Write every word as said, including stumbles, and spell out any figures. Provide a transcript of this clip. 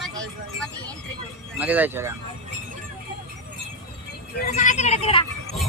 मध्ये जायचं का?